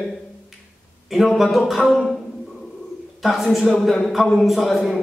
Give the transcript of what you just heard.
اینا به دو قوم تقسیم شده بودن، قوم موسی علیه السلام.